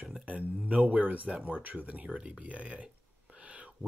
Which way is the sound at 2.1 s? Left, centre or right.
Right.